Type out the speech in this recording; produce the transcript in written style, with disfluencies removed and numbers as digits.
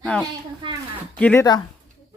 อ้าว ข้างๆอ่ะ กี่ลิตรอ่ะ